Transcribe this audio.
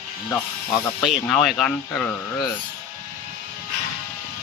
ดอก ผ่อกะปิของเฮาไว้ก่อน เออ